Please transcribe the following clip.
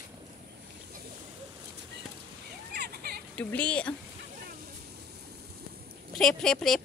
दुब्लि फ्रे फ्रे फ्रे।